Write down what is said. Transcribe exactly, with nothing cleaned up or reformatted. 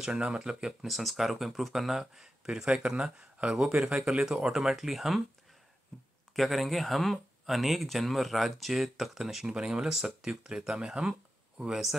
चढ़ना मतलब कि अपने संस्कारों को इम्प्रूव करना, प्योरीफाई करना। अगर वो प्योरीफाई कर ले तो ऑटोमेटिकली हम क्या करेंगे, हम अनेक जन्म राज्य तख्त नशीन बनेंगे, मतलब सतयुग त्रेता में हम वैसा।